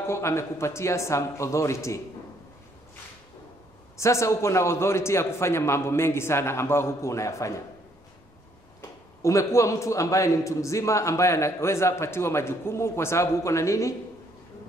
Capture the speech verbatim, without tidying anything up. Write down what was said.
Amekupatia some authority. Sasa uko na authority ya kufanya mambo mengi sana ambayo huku unayafanya. Umekuwa mtu ambaye ni mtu mzima ambaye anaweza patiwa majukumu kwa sababu uko na nini?